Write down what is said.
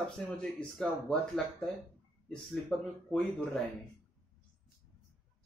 से मुझे इसका वर्थ लगता है। इस स्लीपर में कोई दूर राय नहीं।